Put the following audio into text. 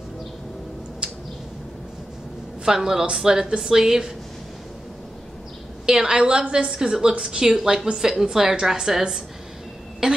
Fun little slit at the sleeve. And I love this because it looks cute, like with fit and flare dresses. And